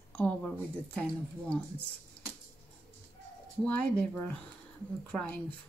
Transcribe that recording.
Over with the Ten of Wands. Why they were crying?